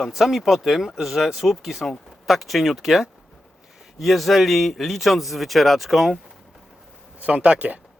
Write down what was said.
Co mi po tym, że słupki są tak cieniutkie, jeżeli licząc z wycieraczką są takie.